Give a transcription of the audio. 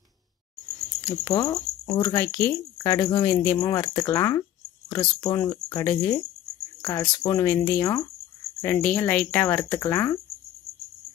இப்போது ஊறுகாய்க்கு கடுகும் வெந்தயமும் வறுத்துக்கலாம். ஒரு ஸ்பூன் கடுகு, 1/4 ஸ்பூன் வெந்தயம், ரெண்டையும் லைட்டாக வறுத்துக்கலாம்.